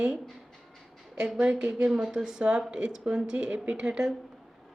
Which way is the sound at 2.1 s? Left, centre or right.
Centre.